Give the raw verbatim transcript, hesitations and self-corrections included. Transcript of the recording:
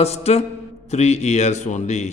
First three years only.